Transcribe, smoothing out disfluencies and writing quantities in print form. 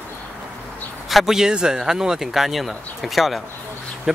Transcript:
还不阴森，还弄得挺干净的，挺漂亮。